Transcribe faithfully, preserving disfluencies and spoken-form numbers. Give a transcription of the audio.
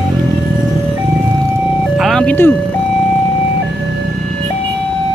Palang pintu.